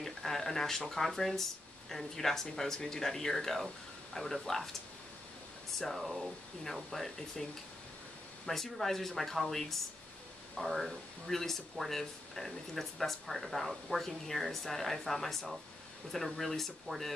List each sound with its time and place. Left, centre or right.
0.0 s speech: centre
5.8 s speech: centre
8.5 s speech: centre